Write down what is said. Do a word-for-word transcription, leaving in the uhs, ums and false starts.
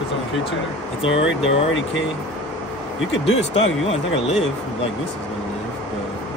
It's on K-Tuner? It's already, they're already K. You could do it stock if you want. It's not gonna live like this is gonna live, but.